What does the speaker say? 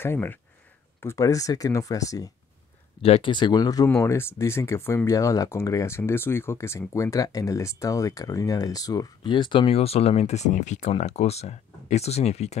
Alzheimer. Pues parece ser que no fue así, ya que según los rumores dicen que fue enviado a la congregación de su hijo que se encuentra en el estado de Carolina del Sur. Y esto, amigos, solamente significa una cosa. Esto significa